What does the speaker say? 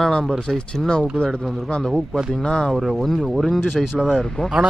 Number size சின்ன hook தான் எடுத்துகிட்டு வந்திருக்கோம். அந்த ஹூக் பார்த்தீங்கன்னா ஒரு 1 இன்ச்சு சைஸில் தான் இருக்கும். ஆனால்